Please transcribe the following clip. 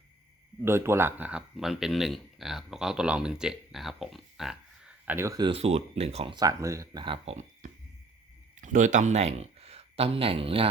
โดยตัวหลักนะครับมันเป็น1นะครับแล้วก็ตัวรองเป็น7นะครับผม อันนี้ก็คือสูตร 1 ของศาสตร์มืดนะครับผม โดยตำแหน่งเนี่ย